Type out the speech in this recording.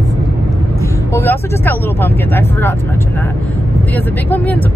Well, we also just got little pumpkins. I forgot to mention that because the big pumpkins